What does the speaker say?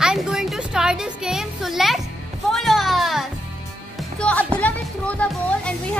I'm going to start this game, so let's follow us. So Abdullah will throw the ball and we